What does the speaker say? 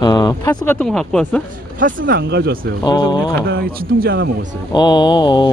파스 같은 거 갖고 왔어? 파스는 안 가져왔어요. 그래서 그냥 간단하게 진통제 하나 먹었어요.